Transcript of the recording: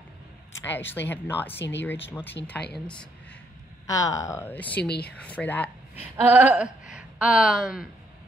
I actually have not seen the original Teen Titans. Sue me for that.